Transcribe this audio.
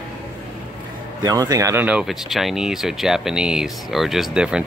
The only thing, I don't know if it's Chinese or Japanese or just different.